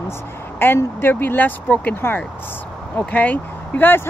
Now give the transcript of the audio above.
And there'll be less broken hearts. Okay? You guys.